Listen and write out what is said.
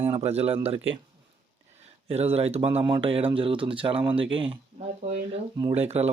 తెలంగాణ ప్రజలందరికీ ఈరోజు రైతు బంధు అమౌంట్ వేయడం జరుగుతుంది. చాలామందికి 3 ఎకరాల.